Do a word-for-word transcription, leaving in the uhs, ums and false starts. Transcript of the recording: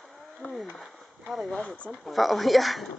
Hmm. Probably was at some point. Probably, yeah.